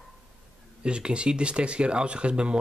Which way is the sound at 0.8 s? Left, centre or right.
Right.